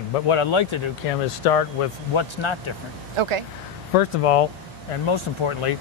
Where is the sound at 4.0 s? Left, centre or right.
Left.